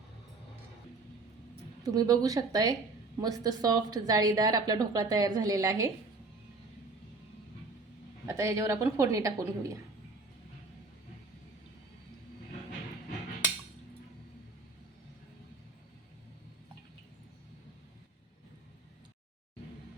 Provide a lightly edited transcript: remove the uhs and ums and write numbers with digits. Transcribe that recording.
तुम्ही बघू शकताय, मस्त सॉफ्ट जाळीदार आपला ढोकळा तयार झालेला आहे. आता याच्यावर आपण फोडणी टाकून घेऊया.